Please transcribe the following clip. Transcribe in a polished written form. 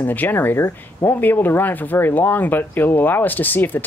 In the generator. Won't be able to run it for very long, but it'll allow us to see if the